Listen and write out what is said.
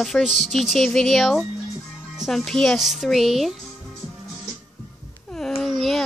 First GTA video. It's on PS3. Yeah.